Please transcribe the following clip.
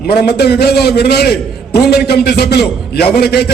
మన మధ్య విభేదాలు విడనాడి 2 మెన్ కమిటీ సభ్యులు ఎవరికైతే.